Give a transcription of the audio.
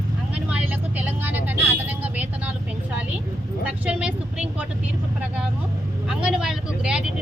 అంగన్వాడీలకు తెలంగాణ కన్నా అదనంగా వేతనాలు పెంచాలి. తక్షణమే సుప్రీంకోర్టు తీర్పు ప్రకారం అంగన్వాడీలకు గ్రాడ్యుటీ.